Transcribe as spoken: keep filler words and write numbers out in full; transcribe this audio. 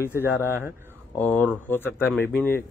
से जा रहा है और हो सकता है मैं भी।